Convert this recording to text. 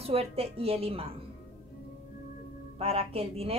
Suerte y el imán. Para que el dinero